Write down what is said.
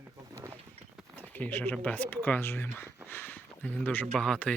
Такий жеребець показуємо. Нині дуже багато.